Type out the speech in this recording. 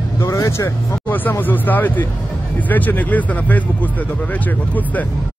Dobro večer, mogu vas samo zaustaviti. Iz Večernjeg lista na Facebooku ste, dobro večer, otkud ste?